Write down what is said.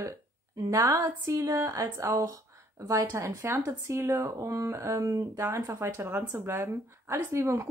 Nahe Ziele als auch weiter entfernte Ziele, um da einfach weiter dran zu bleiben. Alles Liebe und Gute.